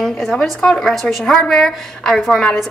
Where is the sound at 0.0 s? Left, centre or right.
Centre.